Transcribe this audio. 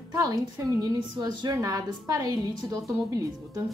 Talento feminino em suas jornadas para a elite do automobilismo, tanto